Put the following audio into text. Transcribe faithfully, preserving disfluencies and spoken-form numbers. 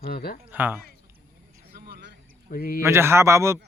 हो का? हां. म्हणजे म्हणजे हा बाबू.